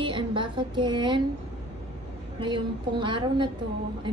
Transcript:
I'm back again. Ngayong pong araw na to ay